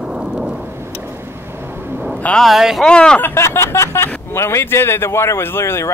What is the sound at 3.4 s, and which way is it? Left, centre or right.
Speech, left.